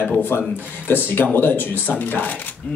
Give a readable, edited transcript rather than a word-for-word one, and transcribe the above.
部分嘅時間我都係住新界。